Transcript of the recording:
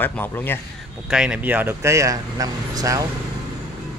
F1 luôn nha. Một cây này bây giờ được cái 5 6.